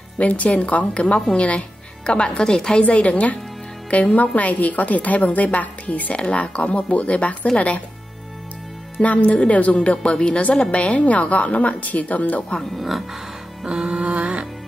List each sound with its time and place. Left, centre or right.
0.2 s a woman's voice: left; by 2.8 s centre
2.8 s a woman's voice: left
9.0 s a woman's voice: left
12.7 s speech: centre
13.7 s music: right